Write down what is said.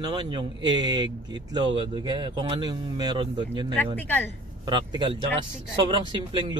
Naman yung egg, itlog, kaya kung ano yung meron doon, yun na yun. Practical. Practical. Tsaka Practical. Sobrang simpleng.